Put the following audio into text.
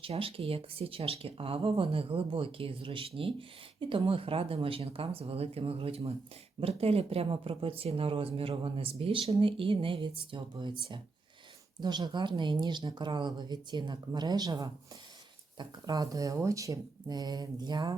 Чашки, як всі чашки Ава, вони глибокі і зручні, і тому їх радимо жінкам з великими грудьми. Бретелі прямо пропорційно розміру, вони збільшені і не відстьобуються. Дуже гарний і ніжний кораловий відтінок мережева, так радує очі для